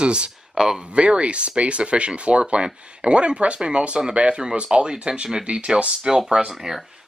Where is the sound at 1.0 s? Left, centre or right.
Right.